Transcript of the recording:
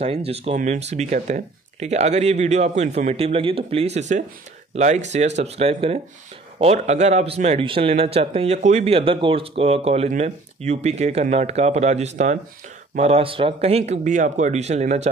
Science, जिसको हम memes भी कहते हैं। ठीक है, अगर ये वीडियो आपको इन्फॉर्मेटिव लगी तो प्लीज़ इसे like, share, subscribe करें। और अगर आप इसमें एडमिशन लेना चाहते हैं या कोई भी other course college में यूपी के, कर्नाटका, राजस्थान, महाराष्ट्र, कहीं भी आपको एडमिशन लेना चाहते